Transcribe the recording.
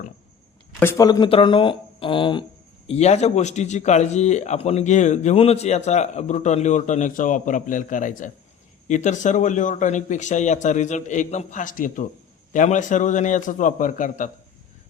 पशुपालक मित्रांनो, या ज्या गोष्टीची काळजी आपण घेऊनच याचा ब्रुटॉन लिव्हर टॉनिकचा वापर आपल्याला करायचा आहे. इतर सर्व लिव्हर टॉनिकपेक्षा याचा रिझल्ट एकदम फास्ट येतो, त्यामुळे सर्वजण याचाच वापर करतात.